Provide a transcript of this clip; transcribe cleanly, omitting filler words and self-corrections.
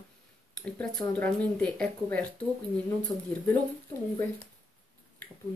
Il prezzo naturalmente è coperto, quindi non so dirvelo. Comunque, appunto.